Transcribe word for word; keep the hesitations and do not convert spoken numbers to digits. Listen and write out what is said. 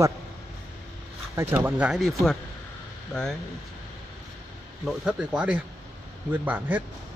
Hay chở bạn gái đi phượt. Đấy, nội thất thì quá đẹp, nguyên bản hết.